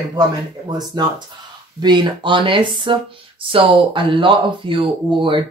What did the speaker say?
Woman was not being honest. So a lot of you were